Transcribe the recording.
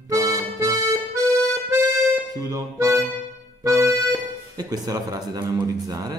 Ta, ta. Chiudo, pam, pam. E questa è la frase da memorizzare.